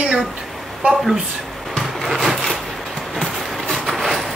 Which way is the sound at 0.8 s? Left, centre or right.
Centre.